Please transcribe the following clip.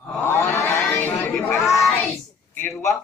Online device. Clear हुआ?